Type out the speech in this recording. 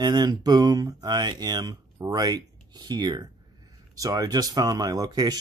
And then boom, I am right here. So I just found my location.